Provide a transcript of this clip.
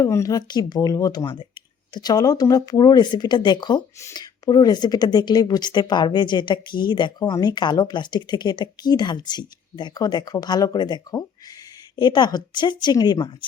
বন্ধুরা, কি বলবো তোমাদেরকে। তো চলো তোমরা পুরো রেসিপিটা দেখো, পুরো রেসিপিটা দেখলেই বুঝতে পারবে যে এটা কি। দেখো আমি কালো প্লাস্টিক থেকে এটা কি ঢালছি, দেখো দেখো ভালো করে দেখো, এটা হচ্ছে চিংড়ি মাছ।